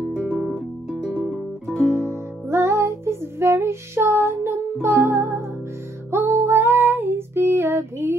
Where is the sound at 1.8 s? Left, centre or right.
Right.